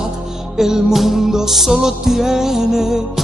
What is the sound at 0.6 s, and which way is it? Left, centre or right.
Music, centre.